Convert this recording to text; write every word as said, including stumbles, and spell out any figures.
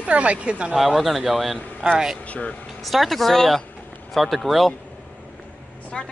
Throw my kids under the bus. All right, we're gonna go in. All right. Sure. Start the grill. See ya. Start the grill. Start the